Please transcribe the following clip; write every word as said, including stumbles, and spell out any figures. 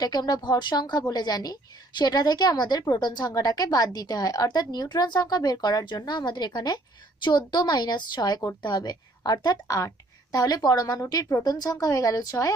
আমরা ভর সংখ্যা বলে জানি, সেটা থেকে আমাদের প্রোটন সংখ্যাটাকে বাদ দিতে হয়। অর্থাৎ নিউট্রন সংখ্যা বের করার জন্য আমাদের এখানে চোদ্দ মাইনাস ছয় করতে হবে, অর্থাৎ আট। তাহলে পরমাণুটির প্রোটন সংখ্যা হয়ে গেল ছয়।